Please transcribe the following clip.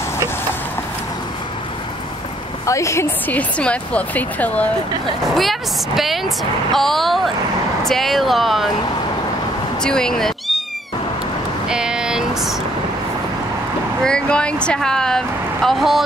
All you can see is my fluffy pillow. We have spent all day long doing this, and we're going to have a whole